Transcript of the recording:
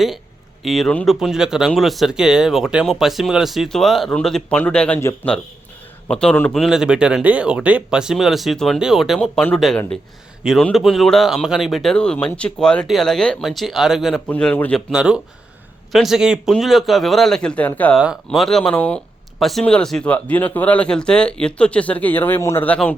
ఈ రెండు పుంజుల యొక్క రంగులు వచ్చేసరికి ఒకటేమో పశ్చిమగల సీతువ, రెండోది పండు డేగ అని చెప్తున్నారు. మొత్తం రెండు పుంజులు అయితే పెట్టారండి. ఒకటి పశ్చిమగల సీతువ అండి, ఒకటేమో పండు డేగ అండి. ఈ రెండు పుంజులు కూడా అమ్మకానికి పెట్టారు. మంచి క్వాలిటీ అలాగే మంచి ఆరోగ్యమైన పుంజులని కూడా చెప్తున్నారు. ఫ్రెండ్స్, ఇక ఈ పుంజుల యొక్క వివరాల్లోకి వెళ్తే కనుక మొదటగా మనం పశ్చిమగల సీతువ దీని యొక్క వివరాల్లోకి వెళ్తే ఎత్తు వచ్చేసరికి 23.5 దాకా ఉంటుంది.